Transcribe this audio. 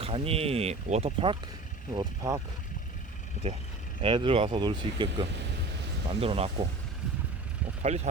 간이 워터파크 이제 애들 와서 놀 수 있게끔 만들어 놨고 관리 잘.